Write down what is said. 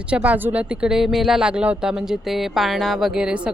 च्या बाजूला तिकडे मेला लागला होता, म्हणजे ते पाळणा वगैरे.